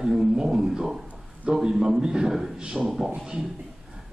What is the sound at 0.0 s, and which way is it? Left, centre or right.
A man's voice, centre.